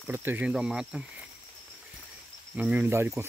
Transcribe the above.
Protegendo a mata na minha unidade de